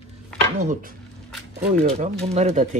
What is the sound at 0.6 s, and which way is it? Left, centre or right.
Speech, right.